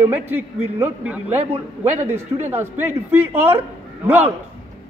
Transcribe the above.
Biometric will not be reliable whether the student has paid fee or not.